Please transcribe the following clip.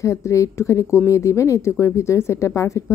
ক্ষেত্রে একটুখানি কমিয়ে দিবেন, এতে করে ভিতরে সেটটা পারফেক্ট।